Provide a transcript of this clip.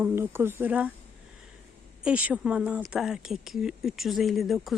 19 lira. Eşofman altı erkek 359.